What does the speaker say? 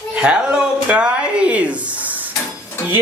Hello guys.